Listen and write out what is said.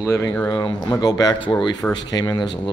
Living room. I'm gonna go back to where we first came in. There's a little